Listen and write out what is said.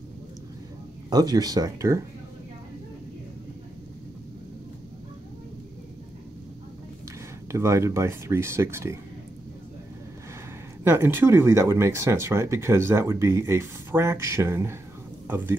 of your sector divided by 360. Now, intuitively, that would make sense, right? Because that would be a fraction of the